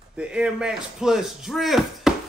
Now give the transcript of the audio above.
The Air Max Plus Drift.